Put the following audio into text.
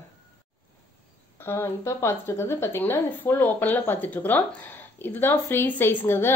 இப்போ பார்த்துட்டு இருக்கிறது பார்த்தீங்கன்னா இந்த ஃபுல் ஓப்பனில் பார்த்துட்டு இருக்கிறோம். இதுதான் ஃப்ரீ சைஸுங்கிறது.